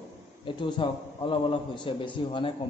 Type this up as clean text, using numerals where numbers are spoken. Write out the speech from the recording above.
এইটো চাওক, অলপ অলপ হৈছে, বেছি হোৱা নাই, কম।